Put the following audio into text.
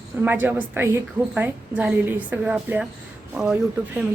माझी अवस्था ही खूप आहे झालेली सगळं आपल्या यूट्यूब फॅमिली.